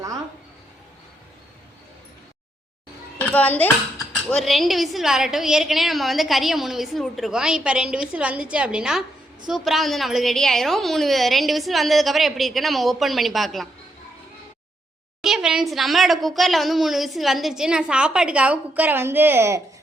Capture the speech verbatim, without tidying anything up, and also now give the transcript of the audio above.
இப்போ வந்து ஒரு ரெண்டு விசில் வரட்டும். ஏற்கனவே நம்ம வந்து கறியை மூணு விசில் விட்ருக்கோம். இப்போ ரெண்டு விசில் வந்துச்சு அப்படின்னா சூப்பராக வந்து நம்மளுக்கு ரெடி ஆயிரும். மூணு ரெண்டு விசில் வந்ததுக்கப்புறம் எப்படி இருக்குன்னு நம்ம ஓப்பன் பண்ணி பார்க்கலாம். ஓகே ஃப்ரெண்ட்ஸ், நம்மளோட குக்கரில் வந்து மூணு விசில் வந்துருச்சு. நான் சாப்பாட்டுக்காக குக்கரை வந்து